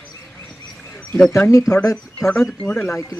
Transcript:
இந்த தண்ணி தொடறதுக்கு கூட லாய்க்கில்லை.